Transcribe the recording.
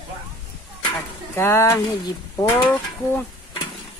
A carne de porco.